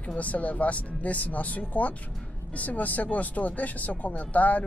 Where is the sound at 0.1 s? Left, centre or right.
Left.